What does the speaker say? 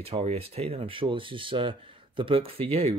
Atari ST, then I'm sure this is the book for you.